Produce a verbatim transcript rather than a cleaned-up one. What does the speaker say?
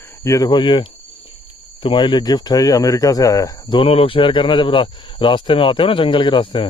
ये देखो, ये तुम्हारे लिए गिफ्ट है, ये अमेरिका से आया है। दोनों लोग शेयर करना जब रा, रास्ते में आते हो ना, जंगल के रास्ते में।